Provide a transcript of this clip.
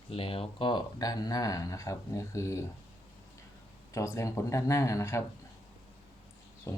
แล้วก็ด้านหน้านะครับนี่คือ จอแสดงผลด้านหน้านะครับ ส่วน